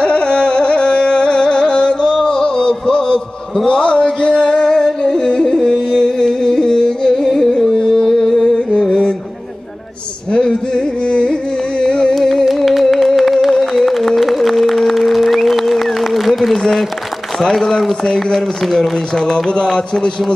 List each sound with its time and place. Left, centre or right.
0.0 s carnatic music: left
2.1 s music: left
7.2 s carnatic music: centre
7.7 s carnatic music: left
8.1 s a sound: centre
10.3 s music: left
11.8 s music: centre
12.4 s music: centre
12.8 s a sound: centre
13.5 s music: centre
17.4 s a man's voice: centre
19.2 s speech: left